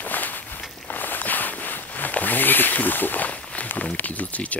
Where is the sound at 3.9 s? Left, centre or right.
Left.